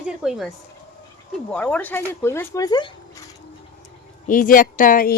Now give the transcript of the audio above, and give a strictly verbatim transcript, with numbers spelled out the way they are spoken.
সাইজের কই মাছ, কি বড় বড় সাইজের কই মাছ পড়েছে। এই যে একটা।